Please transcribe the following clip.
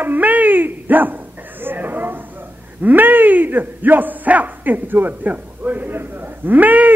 Made devils. Made yourself into a devil. Made